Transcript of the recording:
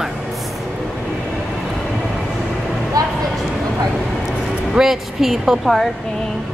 That's rich people parking. Rich people parking.